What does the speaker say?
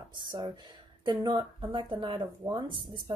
So they're not, unlike the Knight of Wands, this